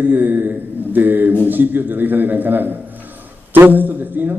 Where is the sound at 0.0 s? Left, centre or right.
Right.